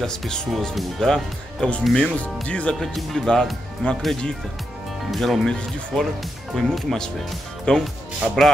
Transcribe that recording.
Das pessoas do lugar é os menos desacreditabilidade, não acredita. Geralmente os de fora põem muito mais fé. Então, abraço.